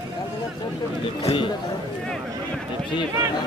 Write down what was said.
Referee. Referee.